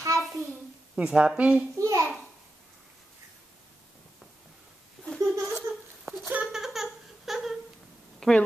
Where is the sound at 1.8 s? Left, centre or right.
Right.